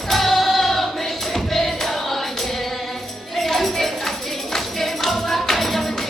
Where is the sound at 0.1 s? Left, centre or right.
Centre.